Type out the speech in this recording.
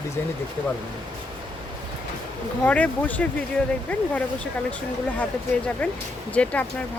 ডিজাইনই দেখতে পারবেন। ঘরে বসে ভিডিও দেখবেন, ঘরে বসে কালেকশনগুলো হাতে পেয়ে যাবেন, যেটা আপনার।